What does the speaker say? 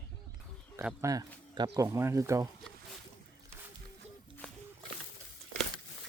กลับมากลับกล่องมาคือเก่า